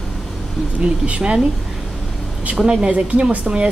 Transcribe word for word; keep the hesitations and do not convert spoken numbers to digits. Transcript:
így illik ismerni. És akkor nagy nehezen kinyomoztam, hogy.